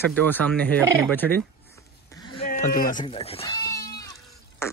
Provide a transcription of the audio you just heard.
सकते हो सामने है अपने बछड़े. पण ते वासरे दाखवतो.